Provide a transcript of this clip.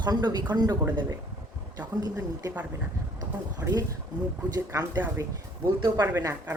খণ্ড বিখণ্ড করে দেবে। তখন কিন্তু নিতে পারবে না, তখন ঘরে মুখ গুজে কাঁদতে হবে, বলতেও পারবে না। কারণ।